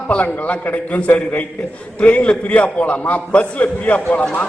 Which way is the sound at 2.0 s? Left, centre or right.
Left.